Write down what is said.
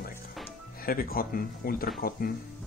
Like heavy cotton, ultra cotton.